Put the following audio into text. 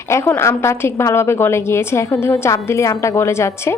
এখন আমটা ঠিক ভালোভাবে গলে গিয়েছে। এখন দেখুন চাপ দিলে আমটা গলে যাচ্ছে।